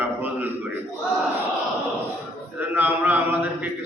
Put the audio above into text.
ফজলুল করিম। এজন্য আমরা আমাদেরকে।